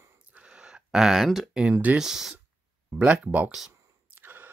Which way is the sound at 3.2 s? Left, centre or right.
Right.